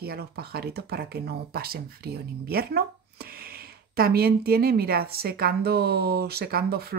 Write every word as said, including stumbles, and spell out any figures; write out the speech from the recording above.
A los pajaritos para que no pasen frío en invierno. También tiene, mirad, secando, secando flores.